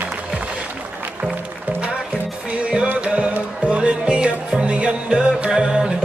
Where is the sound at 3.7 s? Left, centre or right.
Right.